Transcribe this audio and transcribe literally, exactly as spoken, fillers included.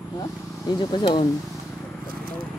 Ha? Medyo pa soon.